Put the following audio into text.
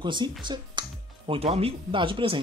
Assim, você, ou então amigo, dá de presente.